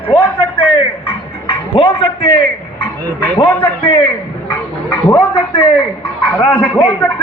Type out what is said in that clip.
Om Shakti, Om Shakti, Om Shakti, Om Shakti, Parasakthi. Om Sakthi.